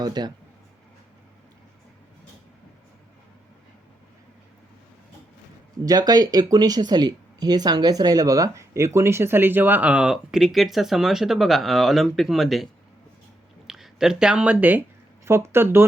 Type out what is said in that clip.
होत्या. ज्या काही 1900 साली, हे सांगायचं राहिलं बघा, 1900 साली जेव्हा क्रिकेटचा समावेश होता बघा ऑलिम्पिकमध्ये, तर त्यामध्ये फक्त दोन.